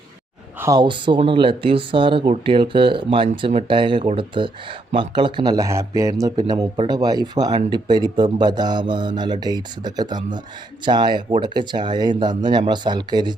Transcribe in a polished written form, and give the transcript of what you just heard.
House owner Latheef sir കുട്ടികൾക്ക് Munch മിഠായിയൊക്കെ കൊടുത്ത് മക്കളൊക്കെ നല്ല ഹാപ്പിയായിരുന്നു. പിന്നെ മൂപ്പരുടെ വൈഫ് അണ്ടിപ്പരിപ്പും ബദാം നല്ല ഡേറ്റ്സ് ഇതൊക്കെ തന്ന് ചായ കൂടൊക്കെ ചായയും തന്ന് നമ്മളെ സൽക്കരിച്ചു.